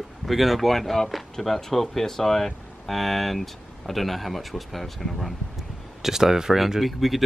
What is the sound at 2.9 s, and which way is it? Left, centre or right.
Speech, centre.